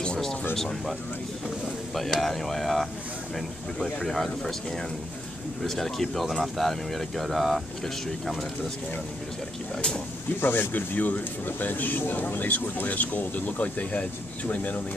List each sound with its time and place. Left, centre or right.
2.0 s speech: centre
5.6 s speech: centre
9.8 s speech: centre
10.4 s speech: left